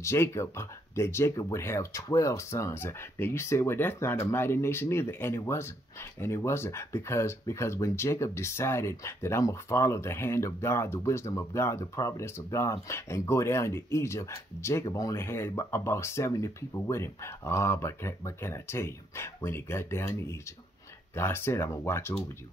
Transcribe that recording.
Jacob would have 12 sons. Now you say, well, that's not a mighty nation either. And it wasn't. And it wasn't because when Jacob decided that I'm going to follow the hand of God, the wisdom of God, the providence of God, and go down to Egypt, Jacob only had about 70 people with him. But can I tell you, when he got down to Egypt, God said, I'm going to watch over you.